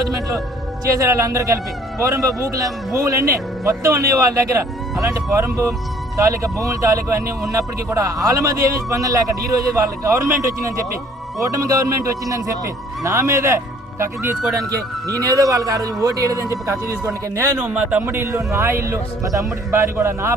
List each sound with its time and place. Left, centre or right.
0.0 s music: right
0.9 s a man's voice: right
14.5 s a man's voice: right
17.6 s a man's voice: centre; by 20.3 s right